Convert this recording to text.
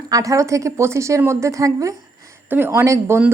18 থেকে 25-এর মধ্যে থাকবে। তুমি অনেক বন্ধু।